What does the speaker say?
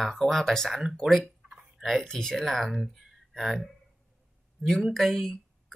Khấu hao tài sản cố định. Đấy thì sẽ là những cái.